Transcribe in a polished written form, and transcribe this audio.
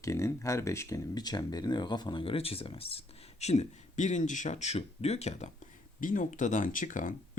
Her beşgenin bir çemberini kafana göre çizemezsin. Şimdi birinci şart şu. Diyor ki adam, bir noktadan çıkan